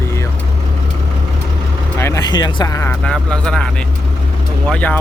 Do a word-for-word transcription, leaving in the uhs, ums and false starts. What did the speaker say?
ดีอยู่ ภายในยังสะอาดนะครับ ลักษณะนี้ หัวยาว